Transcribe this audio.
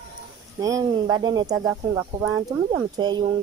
Naye mbadde neetaaga kunga ku bantu mujje mutweyunge.